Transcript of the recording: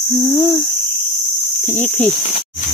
พี่อีกพี่